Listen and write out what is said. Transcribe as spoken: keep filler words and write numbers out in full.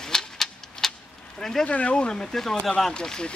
Prendetene uno e mettetelo davanti a sé.